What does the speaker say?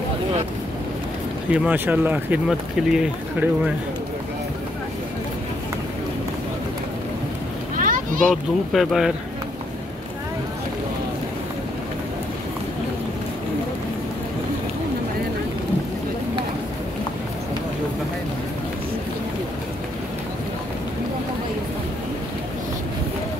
ये माशाअल्लाह खिदमत के लिए खड़े हुए हैं। बहुत धूप है बाहर।